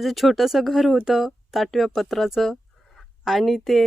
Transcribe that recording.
माझं छोटंसं घर होतं ताटव्या पत्राचं आणि ते.